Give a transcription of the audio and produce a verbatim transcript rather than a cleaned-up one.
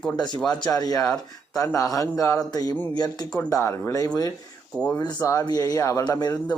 கொண்ட சிவாச்சாரியார் தன் அகங்காரத்தையும் உயர்த்தி கொண்டார். விளைவு, கோவில் சாவியை அவரிடமிருந்து.